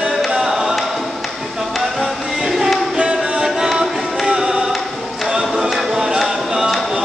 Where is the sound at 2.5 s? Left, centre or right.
Centre.